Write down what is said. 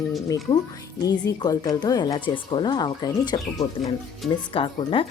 మీకు ఈజీ కొలతలతో ఎలా చేసుకోవాలో ఆవకాయని చెప్పబోతున్నాను. మిస్ కాకుండా.